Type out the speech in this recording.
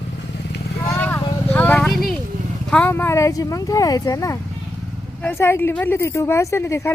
हवा गेली. हा मारायची मग खेळायचं ना. सायकली मधली ती ट्यूब असते ना, ते.